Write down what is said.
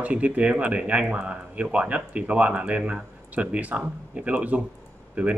Quá trình thiết kế mà để nhanh và hiệu quả nhất thì các bạn là nên chuẩn bị sẵn những cái nội dung từ bên.